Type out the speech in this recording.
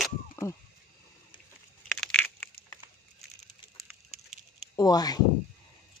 โอ้ย